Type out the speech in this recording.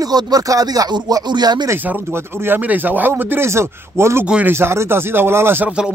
Marka adiga waa curyaaminaysaa, runtii waad curyaaminaysaa, waxba ma diraysa, waad lu goynaysaa arrintaas. Idaa walaalaha sharafta.